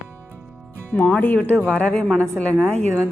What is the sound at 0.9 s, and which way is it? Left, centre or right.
Speech, left.